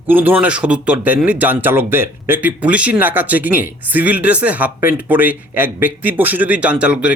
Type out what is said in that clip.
কোনো ধরনের সদুত্তর দেননি যান চালকদের। একটি পুলিশি নাকা চেকিংয়ে সিভিল ড্রেসে হাফ প্যান্ট পরে এক ব্যক্তি বসে যদি যান চালকদের